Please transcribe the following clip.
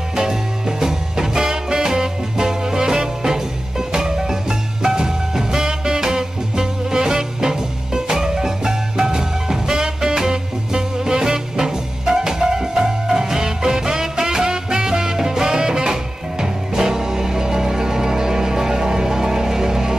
(no speech)